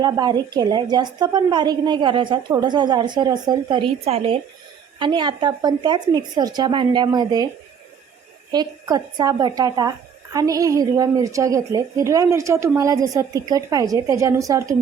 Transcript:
बारीक केला आहे. जास्त पण बारीक नाही करायचा, थोडासा जाडसर असेल तरी चालेल. आणि आता आपण त्याच मिक्सरच्या भांड्यामध्ये एक कच्चा बटाटा आणि हिरव्या मिरच्या घेतले. हिरव्या मिरच्या तुम्हाला जसं तिखट पाहिजे त्याच्यानुसार तुम्ही.